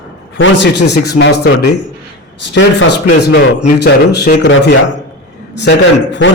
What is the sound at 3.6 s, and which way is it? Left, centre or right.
Speech, left.